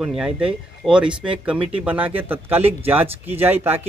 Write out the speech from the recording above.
न्याय दे और इसमें एक कमेटी बना के तत्कालिक जांच की जाए ताकि।